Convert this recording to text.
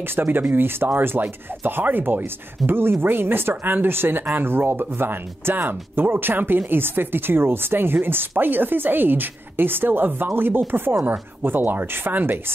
Ex-WWE stars like the Hardy Boys, Bully Ray, Mr. Anderson, and Rob Van Dam. The world champion is 52-year-old Sting, who, in spite of his age, is still a valuable performer with a large fan base.